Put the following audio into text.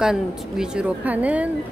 위주로 파는.